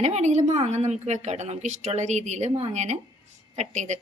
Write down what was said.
അങ്ങനെ വേണമെങ്കിൽ മാങ്ങ നമുക്ക് വെക്കാം കേട്ടോ. നമുക്ക് ഇഷ്ടമുള്ള രീതിയിൽ മാങ്ങനെ കട്ട് ചെയ്തിട്ട്.